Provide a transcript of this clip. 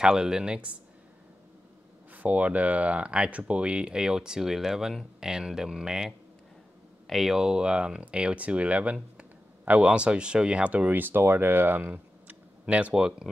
Kali Linux for the IEEE 802.11 and the Mac 802.11. I will also show you how to restore the network.